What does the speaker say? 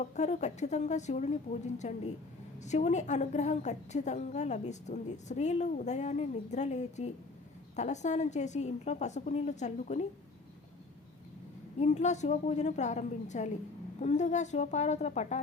ఒక్కరూ ఖచ్చితంగా శివుడిని పూజించండి. శివుని అనుగ్రహం ఖచ్చితంగా లభిస్తుంది. స్త్రీలు ఉదయాన్నే నిద్ర లేచి తలస్నానం చేసి ఇంట్లో పసుపు నీళ్లు చల్లుకుని ఇంట్లో శివ పూజను ప్రారంభించాలి. ముందుగా శివపార్వతుల పటాన్ని.